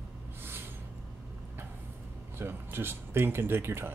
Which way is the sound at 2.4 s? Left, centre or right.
Right.